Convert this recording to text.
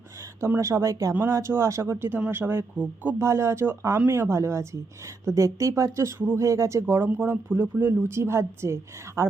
তোমরা সবাই কেমন আছো? আশা করছি তোমরা সবাই খুব খুব ভালো আছো, আমিও ভালো আছি। তো দেখতেই পাচ্ছ শুরু হয়ে গেছে গরম গরম ফুলে ফুলে লুচি ভাজছে। আর